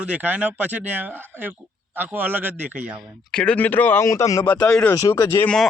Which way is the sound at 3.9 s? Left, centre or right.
Left.